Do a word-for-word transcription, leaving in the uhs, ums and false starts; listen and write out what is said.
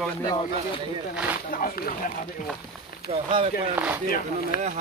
Pero ¿sabe cuál es el motivo que no me deja?